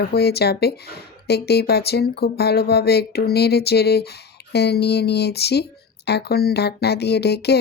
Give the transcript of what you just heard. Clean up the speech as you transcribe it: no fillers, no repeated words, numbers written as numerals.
হয়ে যাবে। দেখতেই পাচ্ছেন খুব ভালোভাবে একটু নেড়ে চেড়ে নিয়ে নিয়েছি। এখন ঢাকনা দিয়ে ঢেকে।